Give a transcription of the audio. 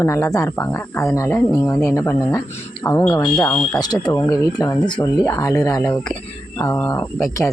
நல்லா தான் இருப்பாங்க. அதனால் நீங்கள் வந்து என்ன பண்ணுங்கள், அவங்க வந்து அவங்க கஷ்டத்தை உங்கள் வீட்டில் வந்து சொல்லி அழுகிற அளவுக்கு வைக்காதீங்க.